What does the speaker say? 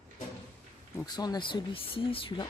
Donc soit on a celui-ci, celui-là.